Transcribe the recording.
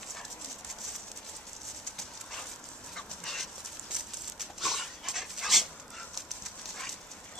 (no speech)